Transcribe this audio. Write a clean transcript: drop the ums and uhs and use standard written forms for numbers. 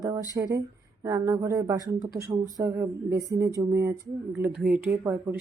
দাওয়া সেরে রান্নাঘরের বাসনপত্র সমস্ত বেসিনে জমে আছে, এগুলো ধুয়ে টুয়ে।